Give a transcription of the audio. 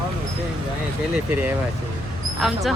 પહેલી ફેરી આવ્યા છે. આમ જો.